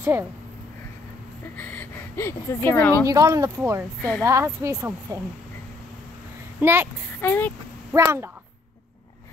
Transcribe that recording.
2. It's a 0. I mean, you got on the floor, so that has to be something. Next, I like round off.